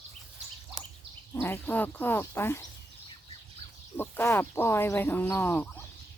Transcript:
ไปคอกคอกไป บ่กล้าปล่อยไว้ข้างนอก